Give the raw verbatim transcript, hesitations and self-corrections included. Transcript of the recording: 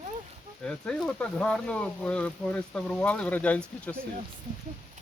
Е, Це його так гарно е, пореставрували в радянські часи.